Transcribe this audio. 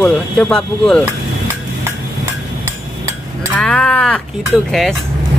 Coba pukul. Nah, gitu guys.